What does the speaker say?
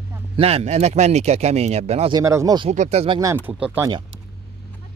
Nem, ennek menni kell keményebben. Azért, mert az most futott, ez meg nem futott, anya.